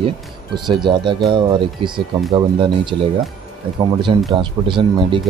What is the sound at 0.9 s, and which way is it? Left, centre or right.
Speech, centre.